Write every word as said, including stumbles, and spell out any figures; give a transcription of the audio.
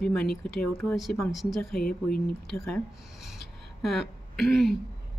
बिमानि खोथायावथ' एसे बांसिन जाखायो बयनिबो थाखाय।